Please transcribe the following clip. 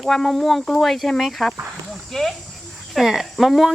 ว่ามะม่วงกล้วยใช่ไหมครับ เนี่ยมะม่วง